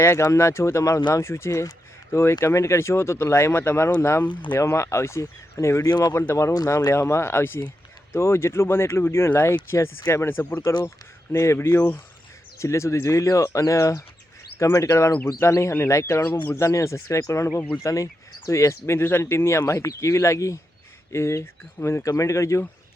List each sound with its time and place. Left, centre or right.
0.0 s speech: left
5.9 s speech: left
6.1 s speech: left